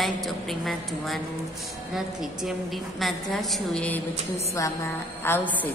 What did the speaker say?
ચોપડીમાં જોવાનું નથી. જેમ ડીપમાં જાશું એ બધું સ્વામાં આવશે.